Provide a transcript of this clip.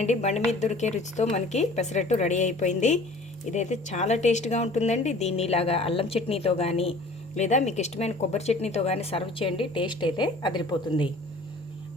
బండి మీద దొరికే రుచితో మనకి పెసరట్టు రెడీ అయిపోయింది. ఇదైతే చాలా టేస్ట్గా ఉంటుందండి. దీన్ని ఇలాగా అల్లం చట్నీతో కానీ లేదా మీకు ఇష్టమైన కొబ్బరి చట్నీతో కానీ సర్వ్ చేయండి, టేస్ట్ అయితే అదిరిపోతుంది.